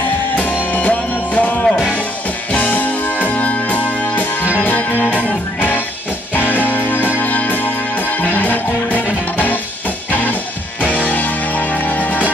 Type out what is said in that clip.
Sonne.